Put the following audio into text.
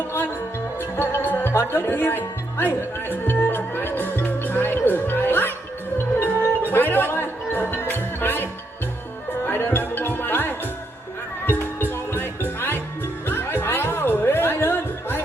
อ่อน อ่อนยกทีมไป ไป ไป ไปด้วย ไป ไปเดินไปมึงมองมา ไป มองไปไป ไป ไปเดิน ไป